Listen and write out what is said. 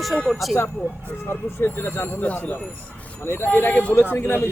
করছি। আচ্ছা আপু, সর্বশেষ যেটা জানতে চাচ্ছিলাম, মানে এটা এর আগে বলেছেন কিনা আমি।